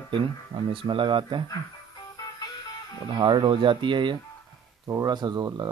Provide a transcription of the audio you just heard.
Pin हम इसमें लगाते हैं, बहुत हार्ड हो जाती है ये, थोड़ा सा ज़ोर लगा।